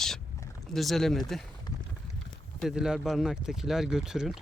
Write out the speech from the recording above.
Düzelemedi. Dediler barınaktakiler götürün.